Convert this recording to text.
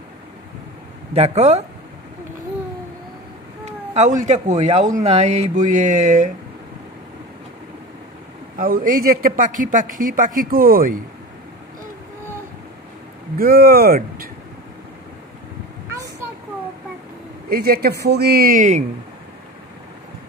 দেখো আউলটা কই? আউল নাই এই বইয়ে। আউল, এই যে একটা পাখি, পাখি, পাখি কই? গুড। এই যে একটা ফড়িং।